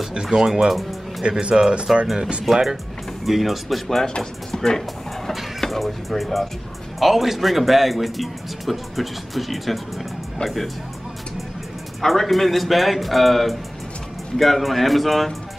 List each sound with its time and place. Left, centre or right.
0.1 s speech: centre
1.4 s speech: centre
2.4 s speech: centre
12.0 s speech: centre